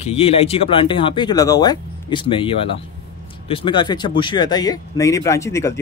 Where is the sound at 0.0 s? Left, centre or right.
Left.